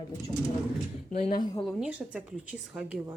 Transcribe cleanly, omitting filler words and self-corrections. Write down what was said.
Для чого. Ну і найголовніше — це ключі з Хагі.